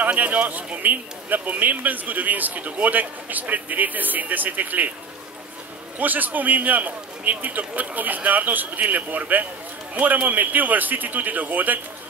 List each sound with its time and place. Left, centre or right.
0.0 s a man's voice: right
5.9 s a man's voice: right